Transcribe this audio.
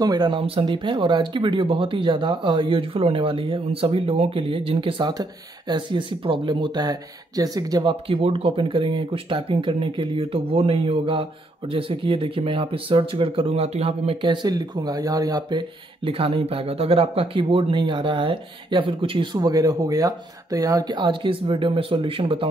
तो मेरा नाम संदीप है और आज की वीडियो बहुत ही ज़्यादा यूजफुल होने वाली है उन सभी लोगों के लिए जिनके साथ ऐसी ऐसी प्रॉब्लम होता है। जैसे कि जब आप कीबोर्ड को ओपन करेंगे कुछ टाइपिंग करने के लिए तो वो नहीं होगा। और जैसे कि ये देखिए, मैं यहाँ पे सर्च अगर करूँगा तो यहाँ पे मैं कैसे लिखूँगा, यार यहाँ पे लिखा नहीं पाएगा। तो अगर आपका कीबोर्ड नहीं आ रहा है या फिर कुछ इशू वगैरह हो गया तो यहाँ के आज के इस वीडियो में सोल्यूशन बताऊँ।